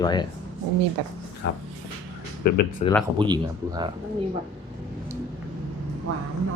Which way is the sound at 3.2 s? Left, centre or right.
Centre.